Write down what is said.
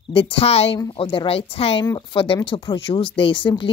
the time or the right time for them to produce, they simply